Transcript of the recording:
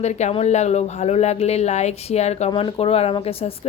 কেমন লাগলো? ভালো লাগলে like, share, comment করো আর আমাকে সাবস্ক্রাইব।